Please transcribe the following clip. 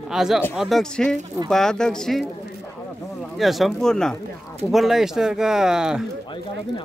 आज अध्यक्ष, उपाध्यक्ष या सम्पूर्ण उपल्ला स्तरका।